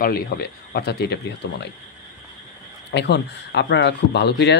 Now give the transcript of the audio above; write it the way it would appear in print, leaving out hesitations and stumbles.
পারলেই হবে, অর্থাৎ এটা বৃহত্তম নয়। এখন আপনারা খুব ভালো করে